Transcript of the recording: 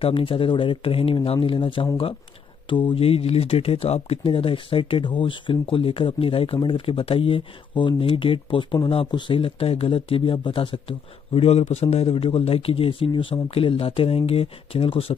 आप नहीं चाहते तो डायरेक्टर है नहीं, मैं नाम नहीं लेना चाहूँगा। तो यही रिलीज डेट है। तो आप कितने ज़्यादा एक्साइटेड हो इस फिल्म को लेकर, अपनी राय कमेंट करके बताइए। और नई डेट पोस्टपोन होना आपको सही लगता है गलत, ये भी आप बता सकते हो। वीडियो अगर पसंद आए तो वीडियो को लाइक कीजिए। ऐसी न्यूज़ हम आपके लिए लाते रहेंगे। चैनल को।